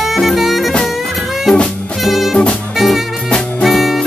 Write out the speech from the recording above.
(no speech)